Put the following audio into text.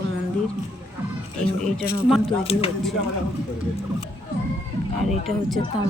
মন্দির, এটা নতুন তৈরি হচ্ছে। আর এটা হচ্ছে।